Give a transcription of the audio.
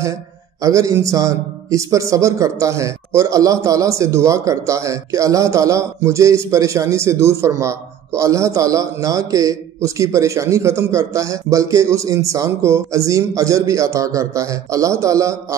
है। अगर इंसान इस पर सब्र करता है और अल्लाह ताला से दुआ करता है कि अल्लाह ताला मुझे इस परेशानी से दूर फरमा, तो अल्लाह ताला ना के उसकी परेशानी ख़त्म करता है बल्कि उस इंसान को अजीम अजर भी अता करता है। अल्लाह ताला।